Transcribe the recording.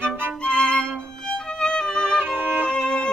(no speech)